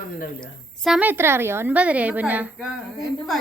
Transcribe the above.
സമയം എത്ര അറിയോ? 9:30 ആയി പൊന്നാ. എനിക്ക്.